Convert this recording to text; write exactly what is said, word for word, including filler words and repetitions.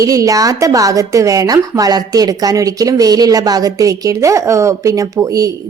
വെയിലില്ലാത്ത ഭാഗത്ത് വേണം വളർത്തിയെടുക്കാൻ. ഒരിക്കലും വെയിലുള്ള ഭാഗത്ത് വെക്കരുത്. പിന്നെ ഈ.